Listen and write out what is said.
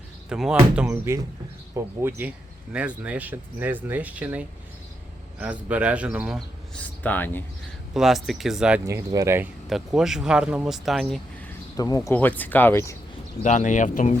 Тому автомобіль по буді не знищений, а в збереженому стані. Пластики задніх дверей також в гарному стані. Тому, кого цікавить даний автомобіль,